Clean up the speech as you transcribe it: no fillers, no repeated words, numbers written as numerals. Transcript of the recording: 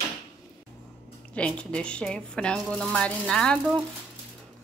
Gente, deixei o frango no marinado.